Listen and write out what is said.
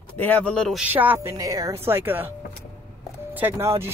They have a little shop in there. It's like a technology